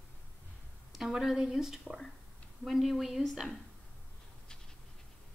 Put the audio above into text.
And what are they used for? When do we use them?